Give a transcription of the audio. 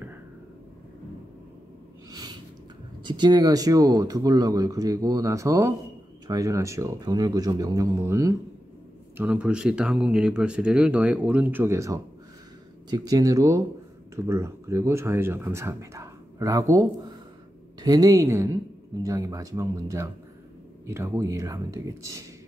직진해 가시오. 두 블럭을 그리고 나서 좌회전하시오. 병렬구조 명령문. 너는 볼 수 있다. 한국 University를 너의 오른쪽에서. 직진으로 두 블럭 그리고 좌회전. 감사합니다. 라고 되뇌이는 문장이 마지막 문장이라고 이해를 하면 되겠지.